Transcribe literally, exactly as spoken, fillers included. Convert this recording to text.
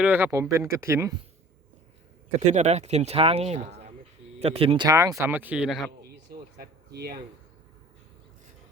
ด้วยครับผมเป็นกฐิน กฐินอะไรกฐินช้างนี่ สามัคคี กฐินช้างสามัคคีนะครับ สีโซสัตเจียง